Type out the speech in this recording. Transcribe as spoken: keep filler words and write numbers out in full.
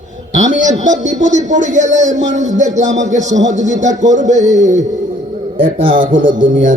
আমি একটা বিপদে পড়ে গেলে মানুষ দেখলে আমাকে সহযোগিতা করবে, এটা হলো দুনিয়ার।